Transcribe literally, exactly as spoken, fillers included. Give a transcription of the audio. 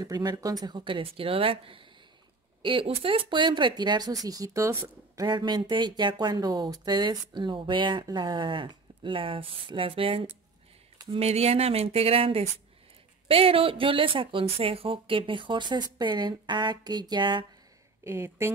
El primer consejo que les quiero dar. Eh, ustedes pueden retirar sus hijitos realmente ya cuando ustedes lo vean, la, las, las vean medianamente grandes. Pero yo les aconsejo que mejor se esperen a que ya eh, tengan.